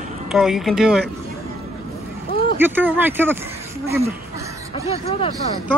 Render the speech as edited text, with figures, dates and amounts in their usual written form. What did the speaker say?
Go, you can do it. Ooh. You threw it right to the freaking... I can't throw that far.